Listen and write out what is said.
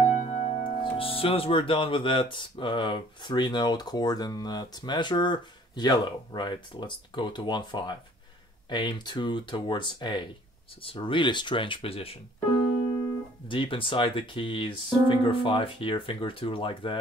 So as soon as we're done with that three-note chord in that measure, yellow, right? Let's go to 1-5. Aim 2 towards A. So it's a really strange position. Deep inside the keys, finger 5 here, finger 2 like that.